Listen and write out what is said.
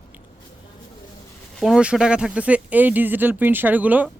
1500 টাকা থাকতেছে এই ডিজিটাল প্রিন্ট শাড়িগুলো।